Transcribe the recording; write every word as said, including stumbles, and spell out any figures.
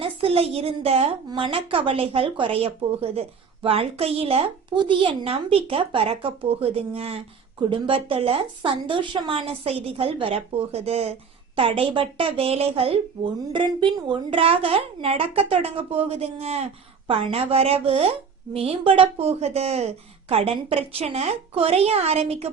மனசுல இருந்த மனக்கவலைகள் குறைய போகுது. வாழ்க்கையில புதிய நம்பிக்கை பறக்க போகுதுங்க. குடும்பத்துல சந்தோஷமான செய்திகள் வரப்போகுது. தடைபட்ட வேலைகள் ஒன்றன் பின் ஒன்றாக நடக்க தொடங்க போகுதுங்க. பணவரவு மேம்பட போகுது. கடன் பிரச்சனை குறைய ஆரம்பிக்க.